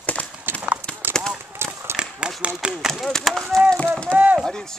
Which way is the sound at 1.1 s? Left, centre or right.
Centre.